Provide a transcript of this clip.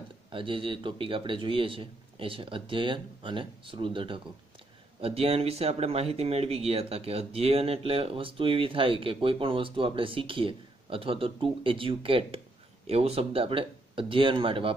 આજે જે ટોપિક આપણે જોઈએ છે એ છે અધ્યયન અને સુદૃઢકો. અધ્યયન વિશે આપણે માહિતી મેળવી ગયા હતા કે અધ્યયન એટલે વસ્તુ એવી થાય કે કોઈ પણ વસ્તુ આપણે શીખીએ અથવા તો ટુ એજ્યુકેટ એવો શબ્દ આપણે અધ્યયન માટે.